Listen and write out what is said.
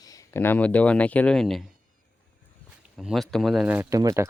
કે આમાં દવા નાખેલી હોય ને મસ્ત મજાના ટમેટા.